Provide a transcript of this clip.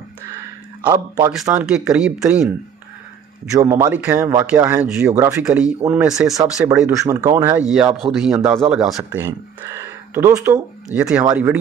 अब पाकिस्तान के करीब तरीन जो ममालिक हैं, वाक़ हैं जियोग्राफिकली, उनमें से सबसे बड़े दुश्मन कौन है, ये आप ख़ुद ही अंदाज़ा लगा सकते हैं। तो दोस्तों, ये थी हमारी वीडियो।